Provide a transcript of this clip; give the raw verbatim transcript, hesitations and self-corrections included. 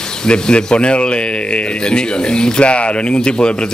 De, de ponerle, eh, ni, claro, ningún tipo de pretensión.